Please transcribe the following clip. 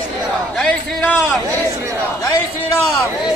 Jai Sriram, Jai Sriram.